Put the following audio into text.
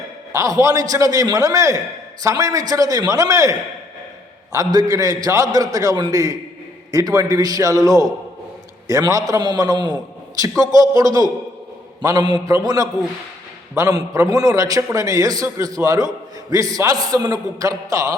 ఆహ్వానించినది మనమే, సమయం ఇచ్చినది మనమే. అందుకనే జాగ్రత్తగా ఉండి ఇటువంటి విషయాలలో ఏమాత్రము మనము చిక్కుకోకూడదు. మనం ప్రభును రక్షకుడైన యేసుక్రీస్తు వారు విశ్వాసమునకు కర్త.